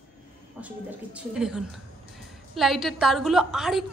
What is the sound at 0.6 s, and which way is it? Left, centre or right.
A woman's voice, centre.